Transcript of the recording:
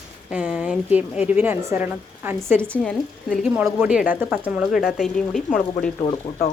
എനിക്ക് എരിവിനനുസരിച്ച് ഞാൻ ഇതിലേക്ക് മുളക് പൊടി ഇടാത്ത, പച്ചമുളക് ഇടാത്തതിന്റെയും കൂടി മുളക് പൊടി ഇട്ട് കൊടുക്കും കേട്ടോ.